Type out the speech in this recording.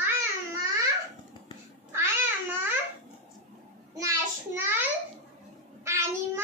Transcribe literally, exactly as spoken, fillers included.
I am a, I am a national animal.